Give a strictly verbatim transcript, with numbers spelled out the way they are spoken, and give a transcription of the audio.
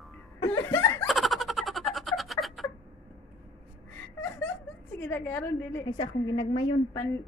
Sige na kay aron dili. Ay sa akong ginagmayon. Pan.